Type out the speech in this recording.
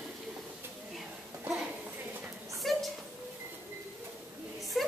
Sit. Sit.